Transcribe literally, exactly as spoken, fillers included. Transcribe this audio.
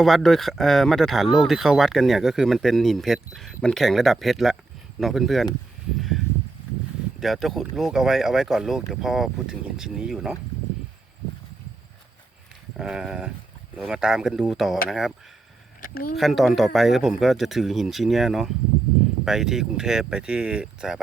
วัดโดยเอ่อมาตรฐานโลกที่เขาวัดกันเนี่ยก็คือมันเป็นหินเพชรมันแข็งระดับเพชรละเนาะเพื่อนๆ เดี๋ยวเจ้าคุณลูกเอาไว้เอาไว้ก่อนลูกเดี๋ยวพ่อพูดถึงหินชิ้นนี้อยู่เนาะ อ่าเรามาตามกันดูต่อนะครับ ขั้นตอนต่อไปก็ผมก็จะถือหินชิ้นเนี้ยเนาะ ไปที่กรุงเทพไปที่สถา